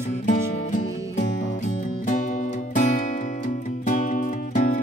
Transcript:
Sweet Jenny off the moor.